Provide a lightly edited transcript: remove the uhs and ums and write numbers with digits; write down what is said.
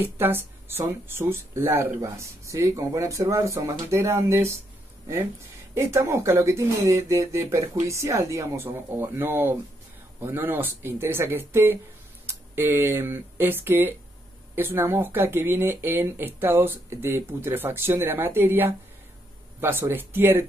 Estas son sus larvas, ¿sí? Como pueden observar, son bastante grandes, ¿eh? Esta mosca lo que tiene de perjudicial, digamos, o no nos interesa que esté, es que es una mosca que viene en estados de putrefacción de la materia, va sobre estiércol.